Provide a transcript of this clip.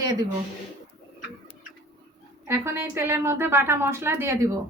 দিয়ে দিব। এখন এই তেলের মধ্যে বাটা মশলা দিয়ে দিব।